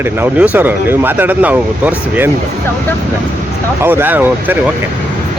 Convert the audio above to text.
ನಾವು ನ್ಯೂಸ್ ಅವರು, ನೀವು ಮಾತಾಡೋದು ನಾವು ತೋರಿಸ್ತೀವಿ ಏನು. ಹೌದಾ? ಸರಿ, ಓಕೆ.